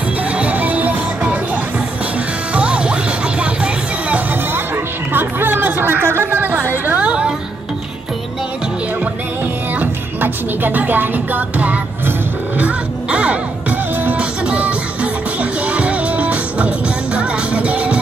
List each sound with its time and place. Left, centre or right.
0.2 s music: right
4.3 s music: right
7.0 s music: centre
9.4 s music: right